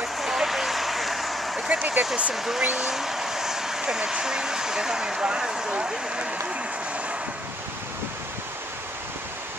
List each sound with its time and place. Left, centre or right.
0.0 s vehicle: centre
1.7 s a sound: right
2.3 s speech: centre